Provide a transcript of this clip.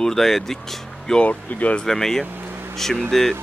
Burada yedik yoğurtlu gözlemeyi. Şimdi